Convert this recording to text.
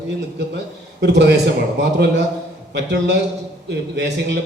നിൽക്കുന്ന ഒരു പ്രദേശമാണ്. മാത്രമല്ല, മറ്റുള്ള ദേശങ്ങളിലെ.